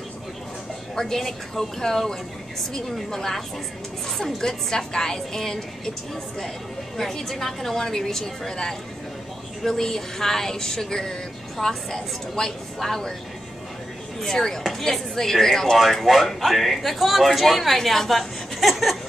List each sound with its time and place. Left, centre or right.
0.9 s speech: centre
7.0 s speech: centre
14.2 s speech: centre